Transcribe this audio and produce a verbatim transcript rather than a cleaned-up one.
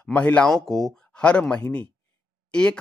महिलाओं को हर महीने एक।